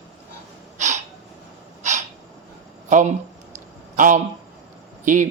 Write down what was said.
Om, Om,